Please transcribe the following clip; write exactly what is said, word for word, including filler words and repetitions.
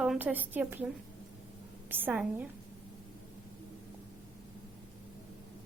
Testi yapayım. Bir saniye.